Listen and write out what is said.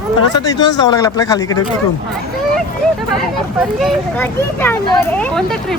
मला असं वाटतं इथूनच जावं लागेल आपल्या खालीकडे तिकडून. कधी जाणार आहे? कोणत्या ट्रिप?